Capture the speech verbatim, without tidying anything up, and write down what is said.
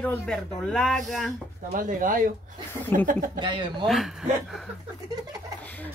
Verdolaga. Tamal de gallo. Gallo de monte.